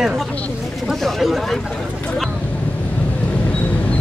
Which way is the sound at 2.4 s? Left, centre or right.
Centre.